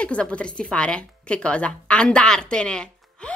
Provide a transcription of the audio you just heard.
Cosa potresti fare? Che cosa? Andartene!